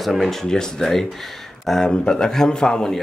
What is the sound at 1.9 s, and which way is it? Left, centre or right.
Speech, centre.